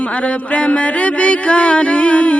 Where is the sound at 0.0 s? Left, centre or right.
Left.